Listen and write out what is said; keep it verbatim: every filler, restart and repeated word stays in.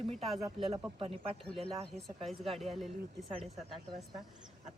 मीठ आज आपल्याला पप्पांनी पाठवलेलं आहे. सकाळीच गाडी आलेली होती साडेसात आठ वाजता. आता.